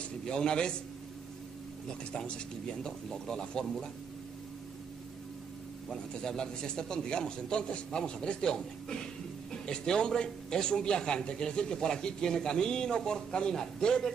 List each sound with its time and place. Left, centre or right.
0.2 s a man's voice: centre
2.1 s a man's voice: centre
5.9 s a man's voice: centre